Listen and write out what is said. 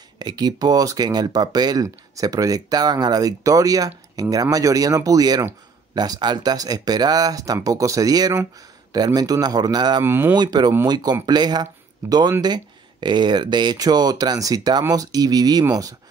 Equipos que en el papel se proyectaban a la victoria, en gran mayoría no pudieron. Las altas esperadas tampoco se dieron. Realmente una jornada muy pero muy compleja, donde de hecho transitamos y vivimos.